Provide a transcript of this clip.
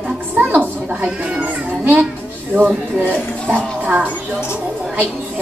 たくさんのお店が入っておりますからね。洋服、雑貨、はい。